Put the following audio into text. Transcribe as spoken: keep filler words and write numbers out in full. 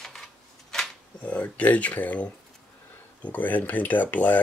uh, gauge panel. We'll go ahead and paint that black.